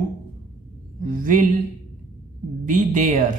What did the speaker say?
will be there.